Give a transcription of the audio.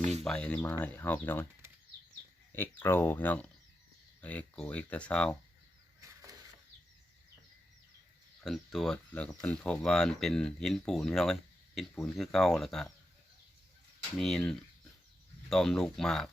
มีใบอันนี้มาให้เฮาพี่น้องเอ็กโกรพี่น้อง เอ็กโกเอ็กตาซาว เพิ่นตรวจแล้วก็เพิ่นพบว่ามันเป็นหินปูนพี่น้องเอ้ยหินปูนคือเก่าแล้วก็ มี ต่อมลูกหมาก